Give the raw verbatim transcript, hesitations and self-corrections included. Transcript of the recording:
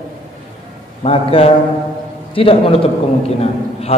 Maka tidak menutup kemungkinan.